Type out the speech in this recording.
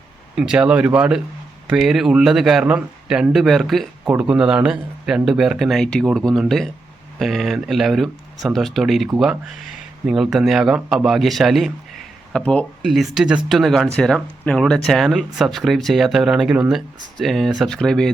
ഇൻഷാല്ല ഒരുപാട് പേര് ഉള്ളത് കാരണം രണ്ട് പേർക്ക് കൊടുക്കുന്നതാണ്. രണ്ട് പേർക്ക് നൈറ്റി കൊടുക്കുന്നുണ്ട്. എല്ലാവരും സന്തോഷത്തോടെ ഇരിക്കുക. നിങ്ങൾ തന്നെയാകാം ആ ഭാഗ്യശാലി. അപ്പോൾ ലിസ്റ്റ് ജസ്റ്റ് ഒന്ന് കാണിച്ചു തരാം. ഞങ്ങളുടെ ചാനൽ സബ്സ്ക്രൈബ് ചെയ്യാത്തവരാണെങ്കിൽ ഒന്ന് സബ്സ്ക്രൈബ് ചെയ്ത്.